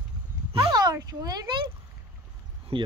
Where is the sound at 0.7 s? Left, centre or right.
Right.